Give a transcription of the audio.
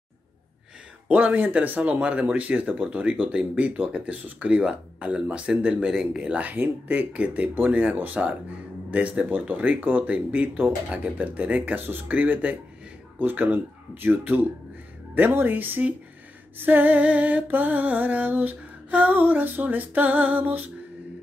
Hola mi gente, les hablo Omar de Mauricio desde Puerto Rico. Te invito a que te suscribas al Almacén del Merengue, la gente que te pone a gozar. Desde Puerto Rico te invito a que pertenezcas, suscríbete, búscalo en YouTube. De Mauricio, separados, ahora solo estamos.